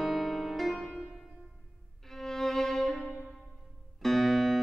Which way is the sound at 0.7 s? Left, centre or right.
Centre.